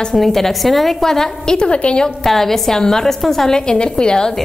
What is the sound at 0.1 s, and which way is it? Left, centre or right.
A woman's voice, centre.